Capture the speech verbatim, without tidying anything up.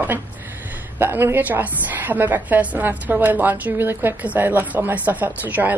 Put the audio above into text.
But I'm gonna get dressed, have my breakfast, and I have to put away laundry really quick because I left all my stuff out to dry.